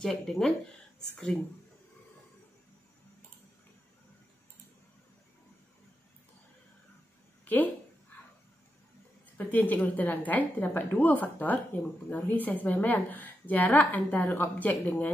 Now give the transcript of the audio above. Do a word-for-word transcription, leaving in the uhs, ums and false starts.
Objek dengan skrin. Okey. Seperti yang cikgu terangkan, terdapat dua faktor yang mempengaruhi saiz bayang-bayang. Jarak antara objek dengan